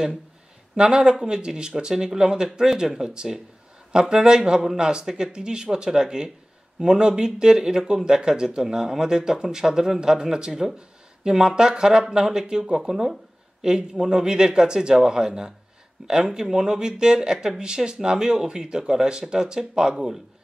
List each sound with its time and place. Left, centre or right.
0.7 s speech: right
16.0 s speech: right
16.3 s speech: centre